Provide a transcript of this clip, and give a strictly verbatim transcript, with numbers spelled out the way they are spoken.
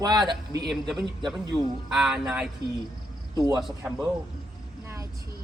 ว่า บี เอ็ม ดับเบิลยู อาร์ ไนน์ ที ตัว Scrambler นายที.